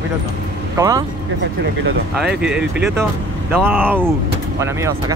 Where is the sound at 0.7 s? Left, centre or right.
Centre.